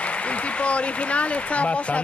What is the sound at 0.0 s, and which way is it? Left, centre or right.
Speech, left.